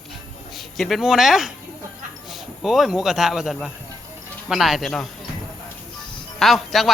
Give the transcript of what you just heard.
กินเป็นหมู่แหน่ โอ้ย หมูกระทะว่าซั่นว่า มานายแท้เนาะ เอา จังหวะ